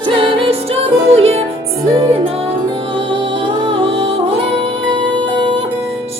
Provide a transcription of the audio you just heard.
Ще щарує сина мого.